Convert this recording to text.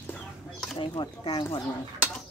ใส่ฮอดกลางฮอดหยัง